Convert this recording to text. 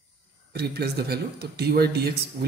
Replace the value. So dy dx will